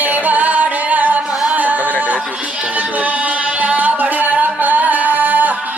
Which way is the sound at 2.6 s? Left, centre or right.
Right.